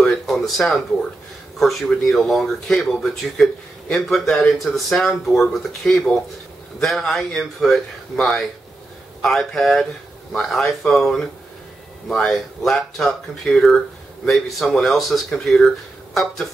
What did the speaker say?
On the soundboard. Of course, you would need a longer cable, but you could input that into the soundboard with a cable. Then I input my iPad, my iPhone, my laptop computer, maybe someone else's computer, up to